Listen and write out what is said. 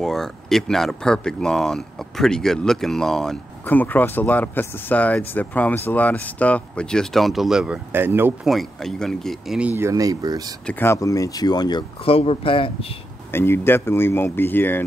Or if not a perfect lawn, a pretty good looking lawn. Come across a lot of pesticides that promise a lot of stuff, but just don't deliver. At no point are you going to get any of your neighbors to compliment you on your clover patch, and you definitely won't be hearing